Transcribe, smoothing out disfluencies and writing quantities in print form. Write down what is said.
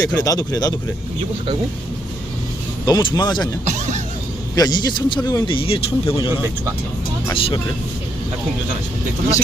그래, 나도 그래, 나도 그래. 그럼 이거 살까, 이거? 너무 존만하지 않냐? 야, 이게 1,400원인데 이게 1,100원이잖아. 이건 맥주가 아니야. 아, 씨발, 그래? 알코올 음료잖아 지금. 맥주 하나.